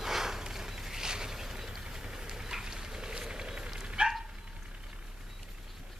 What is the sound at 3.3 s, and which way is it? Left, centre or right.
Run, right.